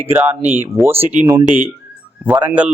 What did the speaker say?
విగ్రహాన్ని ఓసిటీ నుండి వరంగల్.